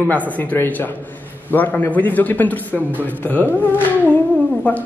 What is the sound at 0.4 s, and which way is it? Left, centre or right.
Speech, left.